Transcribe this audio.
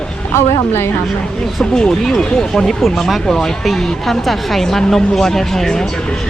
เอาไปทำอะไรคะแม่ สบู่ที่อยู่คู่กับคนญี่ปุ่นมามากกว่า100 ปีทำจากไขมันนมวัวแท้ๆ